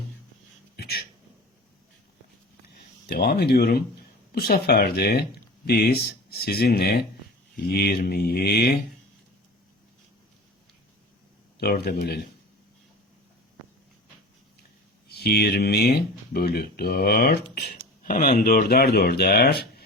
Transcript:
3. Devam ediyorum. Bu sefer de biz sizinle 20'yi 4'e bölelim. 20 bölü 4. Hemen dörder dörder.